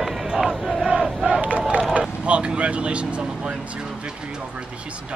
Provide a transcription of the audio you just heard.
Paul, congratulations on the 1-0 victory over the Houston.